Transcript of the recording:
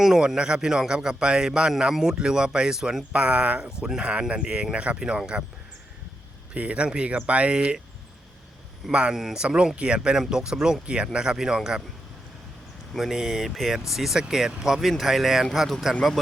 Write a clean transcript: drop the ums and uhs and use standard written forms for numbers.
โนนนะครับ พี่น้องครับกับไปบ้านน้ำมุดหรือว่าไปสวนป่าขุนหารนั่นเองนะครับ พี่น้องครับ พี่ทั้งพี่ก็ไป บ้านสำโรงเกียรติไปน้ำตกสำโรงเกียรตินะครับ พี่น้องครับ มื้อนี้เพจศรีสะเกษพอวินไทยแลนด์พาทุกท่านมาเ